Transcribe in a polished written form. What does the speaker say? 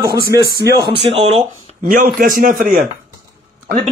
500، 650 اورو، 130 الف ريال.